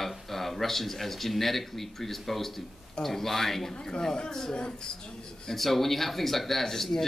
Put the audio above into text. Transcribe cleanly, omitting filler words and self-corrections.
Russians as genetically predisposed to lying. God's sakes, Jesus. And so when you have things like that, just.